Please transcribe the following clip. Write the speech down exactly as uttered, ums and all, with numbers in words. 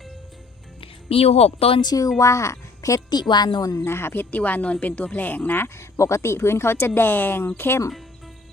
มีอยู่ หก ต้นชื่อว่าเพชรติวานนท์นะคะ เพชรติวานนท์เป็นตัวแผลงนะ ปกติพื้นเขาจะแดงเข้ม